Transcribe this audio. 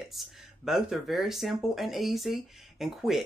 Both are very simple and easy and quick.